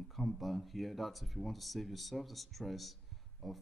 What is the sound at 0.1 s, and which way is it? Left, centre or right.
Speech, centre.